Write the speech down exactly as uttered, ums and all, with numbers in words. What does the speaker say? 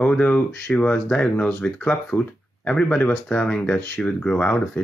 Although she was diagnosed with clubfoot, everybody was telling that she would grow out of it.